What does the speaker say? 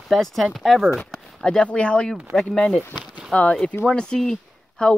Best tent ever. I definitely highly recommend it. If you want to see how